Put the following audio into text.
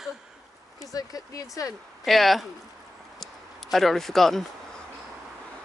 Because the intent. Yeah. I'd already forgotten.